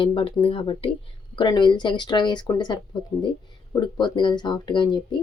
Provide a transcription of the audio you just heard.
పడుతుంది కాబట్టి ఒక 2 విజిల్స్ ఎక్స్ట్రా వేసుకుంటే సరిపోతుంది, ఉడికిపోతుంది కదా సాఫ్ట్గా అని చెప్పి.